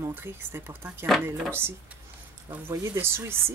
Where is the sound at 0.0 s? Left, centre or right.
Right.